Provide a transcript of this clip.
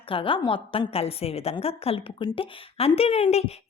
చక్కగా మొత్తం కలిసే విధంగా కలుపుకుంటే అంతేనండి.